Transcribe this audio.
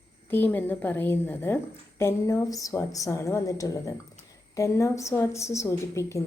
Theme എന്ന് പറയുന്നത് ten of swords ആണ് വന്നിട്ടുള്ളത്. Ten of swords സൂചിപ്പിക്കുന്നത്.